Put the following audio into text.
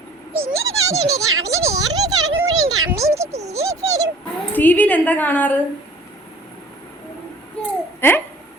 പിന്നൊരു കാര്യമുണ്ട്, രാവിലെ വേറൊരു ചടങ്ങ് കൂടെ ഉണ്ട്. അമ്മ എനിക്ക് ടിവി വെച്ച് തരും. ടിവിയിൽ എന്താ കാണാറ്? ഏ?